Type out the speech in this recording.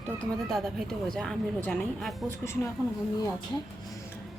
তো তোমাদের দাদাভাই তো রোজা, আমি রোজা নেই। আর পুচকুসোনা এখন ঘুমিয়ে আছে।